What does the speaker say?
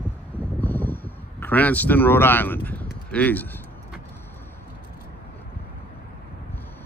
Cranston, Rhode Island. Jesus.